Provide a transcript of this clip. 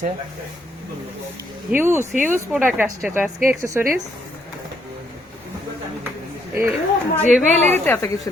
Huge huge product আসছে তো আজকে, অ্যাক্সেসরিজ। জেবিএল এরই তো এত কিছু।